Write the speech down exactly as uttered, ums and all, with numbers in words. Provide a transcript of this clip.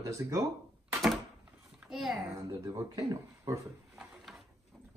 Does it go? There. Under the volcano. Perfect.